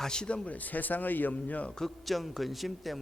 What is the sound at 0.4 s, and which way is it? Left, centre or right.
Speech, left.